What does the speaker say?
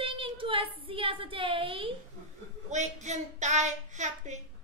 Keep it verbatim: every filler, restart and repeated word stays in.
Singing to us the other day. We can die happy.